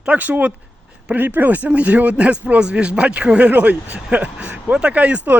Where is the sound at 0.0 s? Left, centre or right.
Right.